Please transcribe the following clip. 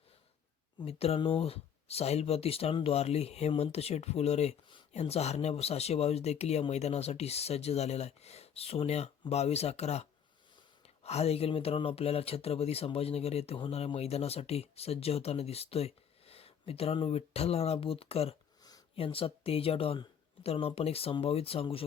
मित्रांनो, साहिल प्रतिष्ठान द्वारली हेमंत शेठ फुलोरे यांचा हरण्या 622 देखील या मैदानासाठी सज्ज झालेला आहे. सोन्या 2211 हा देखील मित्रांनो आपल्याला छत्रपती संभाजीनगर येथे होणाऱ्या मैदानासाठी सज्ज होताना दिसतोय. मित्रांनो, विठ्ठल नाना बुतकर यांचा तेजा डॉन मित्रांनो आपण एक संभावित सांगू शकतो.